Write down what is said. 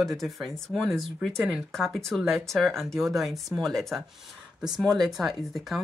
The difference. One is written in capital letter and the other in small letter. The small letter is the